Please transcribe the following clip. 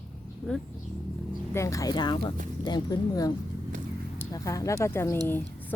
หรือ แดงไข่ดาวก็แดงพื้นเมือง นะคะ แล้วก็จะมี